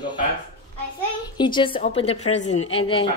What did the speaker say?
Go fast. I think. He just opened the present and then.